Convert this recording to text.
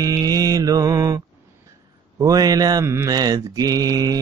ولما تجيله.